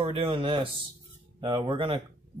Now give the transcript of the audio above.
We're doing this, we're going to